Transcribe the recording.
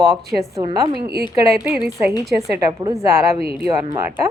Walk చేస్తున్నాం. ఇక్కడైతే ఇది సహీ చేసేటప్పుడు జారా వీడియో అన్నమాట.